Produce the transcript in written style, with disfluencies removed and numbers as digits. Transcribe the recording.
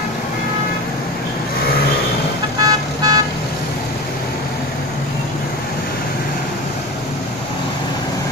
(no speech)